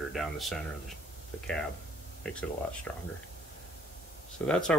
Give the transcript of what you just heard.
Down the center of the cab. Makes it a lot stronger. So that's our